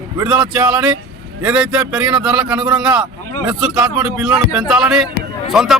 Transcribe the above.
విడుదల చేయాలని, ఏదైతే పెరిగిన ధరలకు అనుగుణంగా మెస్సు కాస్మెటిక్ బిల్లులను పెంచాలని, సొంత.